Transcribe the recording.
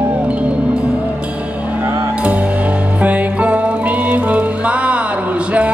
Vem comigo, Marujá.